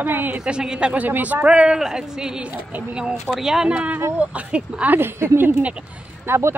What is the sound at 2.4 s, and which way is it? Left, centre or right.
Speech, right.